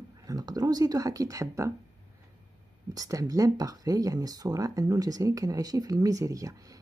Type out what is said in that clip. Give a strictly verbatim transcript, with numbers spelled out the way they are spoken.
نقدروا نزيدوها كي تحب. تستعمل l'imparfait، يعني الصورة أنه الجزائريين كانوا عايشين في الميزيرية.